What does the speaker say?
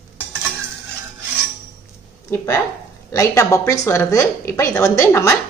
இப்போ லைட்டாக பப்பிள்ஸ் வருது. இப்போ இதை வந்து நம்ம